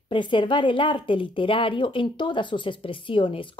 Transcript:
Preservar el arte literario en todas sus expresiones.